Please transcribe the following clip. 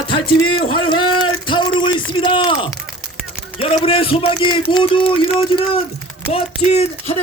달집이 활활 타오르고 있습니다. 여러분의 소망이 모두 이루어지는 멋진 한.